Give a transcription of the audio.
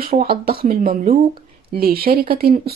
المشروع الضخم المملوك لشركة.